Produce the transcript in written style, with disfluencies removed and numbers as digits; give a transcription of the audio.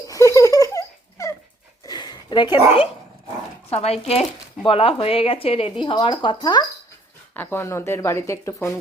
রেখে দিই। সবাইকে বলা হয়ে গেছে রেডি হওয়ার কথা। এখন ওদের বাড়িতে একটু ফোন।